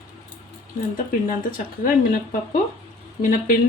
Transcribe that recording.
ఇదంతా పిండి అంతా చక్కగా మినప్పప్పు మినప్పిండి.